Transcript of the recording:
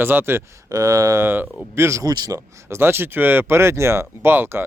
Казати більш гучно. Значить, передня балка.